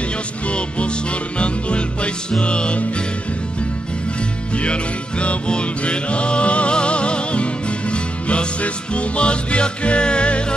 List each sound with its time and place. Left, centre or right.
0.5 s music: left
5.5 s music: left